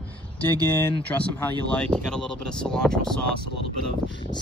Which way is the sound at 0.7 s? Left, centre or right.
Centre.